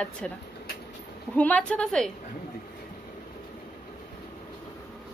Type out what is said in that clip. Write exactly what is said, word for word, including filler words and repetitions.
যাচ্ছে না, ঘুমাচ্ছে তো সে।